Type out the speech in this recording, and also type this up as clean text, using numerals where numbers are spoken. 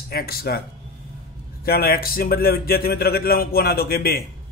X ઘાત. ચાલો, એક્સની બદલે વિદ્યાર્થી મિત્રો કેટલા મૂકવાના? તો કે 2.